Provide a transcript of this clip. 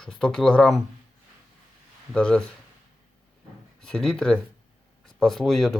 Що 100 кг даже селітри спасло її від.